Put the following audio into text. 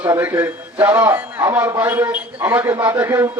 রেখে যারা আমার বাইরে আমাকে না দেখে।